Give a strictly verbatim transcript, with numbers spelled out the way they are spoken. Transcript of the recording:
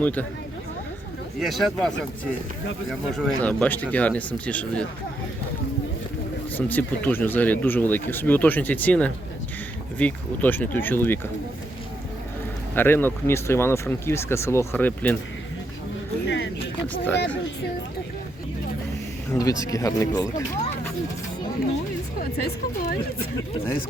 Телефонуйте. Є ще два самці, я можу вийняти. Так, бачите, які гарні самці ще є. Самці потужні взагалі, дуже великі. Собі уточнюйте ціни, вік уточнюйте у чоловіка. Ринок, місто Івано-Франківська, село Хриплін. Ось так. Дивіться, який гарний кролик. Ну, він цей сховається. Цей.